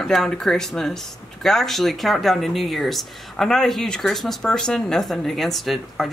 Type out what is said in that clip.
Countdown to Christmas. Actually, countdown to New Year's. I'm not a huge Christmas person. Nothing against it.